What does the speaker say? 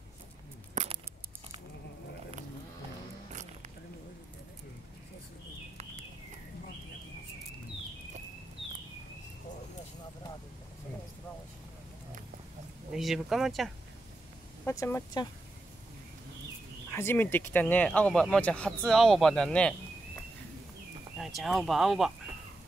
大丈夫か、まーちゃん。まーちゃん、まーちゃん。初めて来たね。青葉、まーちゃん、初青葉だね。まーちゃん、青葉、青葉。